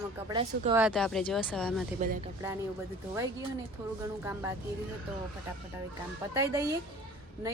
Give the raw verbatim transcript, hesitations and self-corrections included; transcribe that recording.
કપડાં સુકવવા તો આપણે જો સવારમાંથી બધા કપડાને એવું બધું ધોવાઈ ગયું અને થોડું ઘણું કામ બાકી રહ્યું, તો ફટાફટ હવે કામ પતાવી દઈએ.